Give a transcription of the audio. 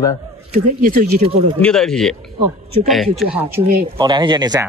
这个一走一条过路。六到一条街。哦，就这条街哈，就是。哦，两条街的噻。